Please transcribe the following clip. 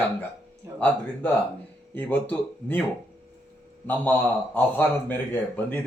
ಅಂಗ. ಆದ್ದರಿಂದ ಇವತ್ತು ನೀವು ನಮ್ಮ ಆಹ್ವಾನದ ಮೇರೆಗೆ ಬಂದಿದ್ದೀರಿ.